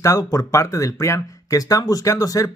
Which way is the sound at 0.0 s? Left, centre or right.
Left.